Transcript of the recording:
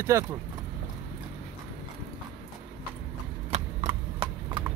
تاكل.